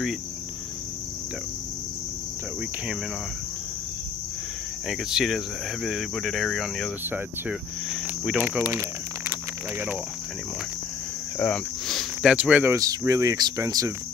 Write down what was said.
Street that we came in on. And you can see there's a heavily wooded area on the other side too. We don't go in there like at all anymore. That's where those really expensive